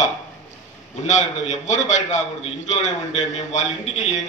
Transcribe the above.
ఉన్నారు. ఇప్పుడు ఎవ్వరూ బయట రాకూడదు, ఇంట్లోనే ఉంటే మేము వాళ్ళ ఇంటికి ఏం.